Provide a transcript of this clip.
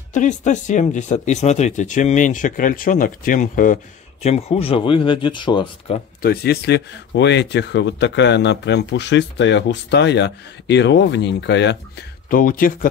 370. И смотрите, чем меньше крольчонок, тем хуже выглядит шерстка. То есть, если у этих вот такая она прям пушистая, густая и ровненькая, то у тех,